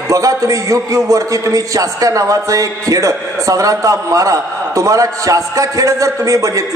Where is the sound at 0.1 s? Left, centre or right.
Right.